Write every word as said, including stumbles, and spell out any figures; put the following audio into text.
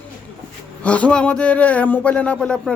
অথবা আমাদের মোবাইলে না পেলে আপনার।